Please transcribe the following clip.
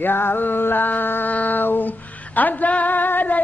يا الله أنت.